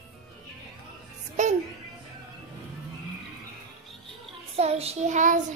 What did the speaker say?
Spin. So she has